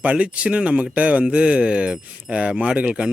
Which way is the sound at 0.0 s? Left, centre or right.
Right.